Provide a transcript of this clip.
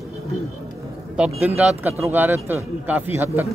तब दिन रात कत्लो गारत काफ़ी हद तक।